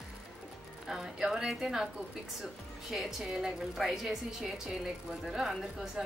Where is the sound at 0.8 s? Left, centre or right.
Centre.